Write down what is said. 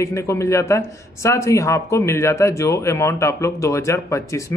देखने को मिल जाता है। साथ ही यहाँ आपको मिल जाता है जो अमाउंट आप लोग 2025 में।